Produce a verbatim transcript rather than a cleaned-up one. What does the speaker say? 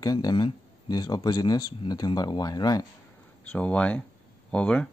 Okay, that means this opposite is nothing but y, right? So y over.